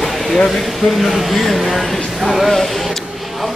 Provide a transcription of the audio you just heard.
Yeah, we could put another beer in there and just fill it up.